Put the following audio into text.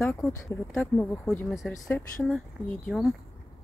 Так вот, и вот так мы выходим из ресепшена и идем.